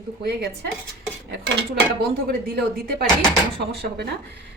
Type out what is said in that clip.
হয়ে গেছে। এখন চুলাটা বন্ধ করে দিলেও দিতে পারি, কোনো সমস্যা হবে না।